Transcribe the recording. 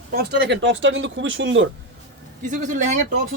টপসটা দেখেন, টপসটা কিন্তু খুবই সুন্দর। কিছু কিছু লেহেঙ্গা টপস।